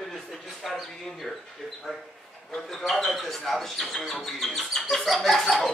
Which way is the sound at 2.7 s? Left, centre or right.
Centre.